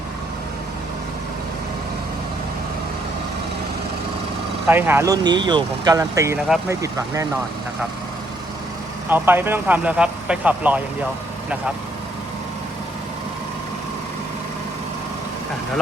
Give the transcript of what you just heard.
ใครหารุ่นนี้อยู่ผมการันตีนะครับ ไม่ผิดหวังแน่นอนนะครับ เอาไปไม่ต้องทำแล้วครับ ไปขับลอยอย่างเดียวนะครับ เดี๋ยว